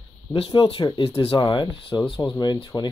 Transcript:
This filter is designed, so this one's made in